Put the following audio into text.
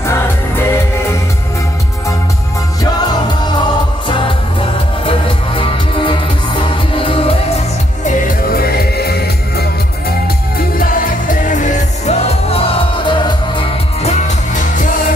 Night and day. You're my all-time lover. Do it, do it in a way. Like there is no other.